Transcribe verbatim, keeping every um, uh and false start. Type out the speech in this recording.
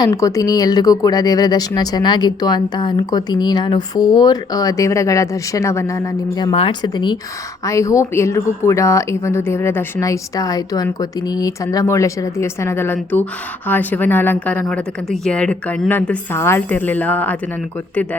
ಅನ್ಕೋತೀನಿ ಎಲ್ರಿಗೂ ಕೂಡ ದೇವರ ದರ್ಶನ ಚೆನ್ನಾಗಿತ್ತು ಅಂತ ಅನ್ಕೋತೀನಿ. ನಾನು ಫೋರ್ ದೇವರಗಳ ದರ್ಶನವನ್ನು ನಾನು ನಿಮಗೆ ಮಾಡಿಸಿದ್ದೀನಿ. I hope ಎಲ್ರಿಗೂ ಕೂಡ ಈ ಒಂದು ದೇವರ ದರ್ಶನ ಇಷ್ಟ ಆಯಿತು ಅನ್ಕೋತೀನಿ. ಚಂದ್ರಮೌಳೇಶ್ವರ ದೇವಸ್ಥಾನದಲ್ಲಂತೂ ಆ ಶಿವನ ಅಲಂಕಾರ ನೋಡೋದಕ್ಕಂತೂ ಎರಡು ಕಣ್ಣಂತೂ ಸಾಲ್ತಿರಲಿಲ್ಲ, ಅದು ನನಗೆ ಗೊತ್ತಿದೆ.